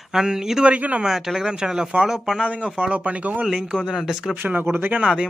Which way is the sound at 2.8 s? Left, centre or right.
Right.